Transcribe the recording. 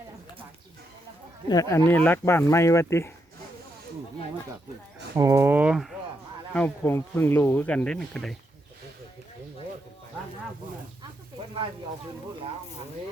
เอ่ออันนี้รักบ้านไม่วะติ โอ้ เฮาคงเพิ่งรู้คือกันเด้นี่ก็ได้ เพิ่นว่าสิเอาขึ้นพูดแล้ว